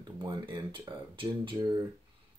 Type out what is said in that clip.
1 inch of ginger.